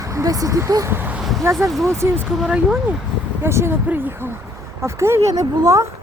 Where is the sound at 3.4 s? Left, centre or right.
Right.